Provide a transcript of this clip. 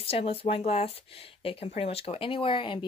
Stemless wine glass. It can pretty much go anywhere and be